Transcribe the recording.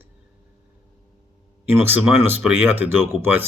І максимально сприяти деокупації.